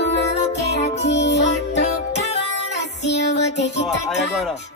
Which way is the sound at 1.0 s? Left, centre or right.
Left.